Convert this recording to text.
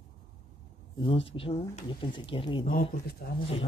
No escuchó nada. Yo pensé que alguien. No, porque estábamos hablando.